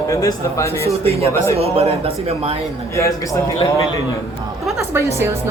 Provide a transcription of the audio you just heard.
And this is the funniest thing po Susuotin niya, tapos kasi ihuhubarin, tapos ima-mine. Yes, gusto nila bilhin yun. Tumataas ba yung sales?